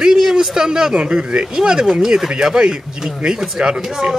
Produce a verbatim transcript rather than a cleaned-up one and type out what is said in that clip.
プレミアムスタンダードのルールで今でも見えてるやばいギミックがいくつかあるんですよ。